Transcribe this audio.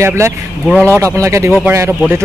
পেলাই গুৰৰ লগত আপোনালোকে দিব পাৰে। এইটো বডিটো।